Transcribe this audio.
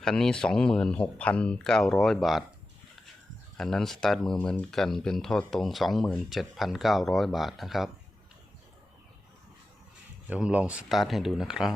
คันนี้ 26,900 บาท อันนั้นสตาร์ทมือเหมือนกันเป็นท่อตรง 27,900 บาทนะครับ เดี๋ยวผมลองสตาร์ทให้ดูนะครับ